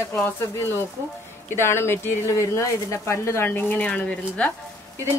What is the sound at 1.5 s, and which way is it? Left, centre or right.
Speech, left.